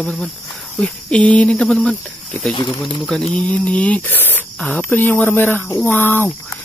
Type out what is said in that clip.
Teman-teman. Wih, ini teman-teman. Kita juga menemukan ini. Apa ini yang warna merah? Wow.